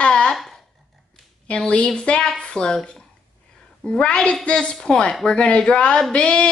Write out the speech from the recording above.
up and leave that floating. Right at this point, we're going to draw a big